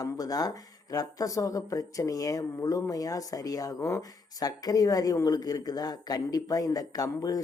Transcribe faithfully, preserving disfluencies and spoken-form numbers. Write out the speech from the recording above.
கம்பு தான். ரத்த சோகை பிரச்சனையை முழுமையாக சரியாகும். சர்க்கரை வியாதி உங்களுக்கு இருக்குதா? கண்டிப்பாக இந்த கம்பு.